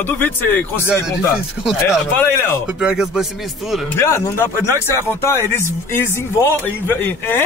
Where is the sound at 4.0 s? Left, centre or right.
Left.